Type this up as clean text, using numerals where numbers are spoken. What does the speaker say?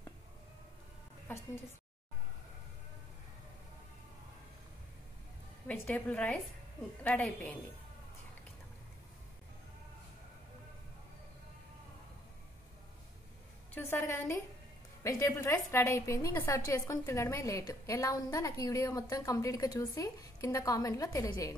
First నుంచి vegetable rice ready అయిపోయింది. చూసారు కదండి, vegetable rice ready అయిపోయింది. ఇంకా సర్వ్ చేసుకొని తినడమే లేట్. ఎలా ఉందో నాకు ఈ వీడియో మొత్తం కంప్లీట్గా చూసి కింద కామెంట్లో తెలియజేయండి.